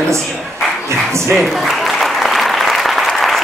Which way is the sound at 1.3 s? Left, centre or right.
Centre.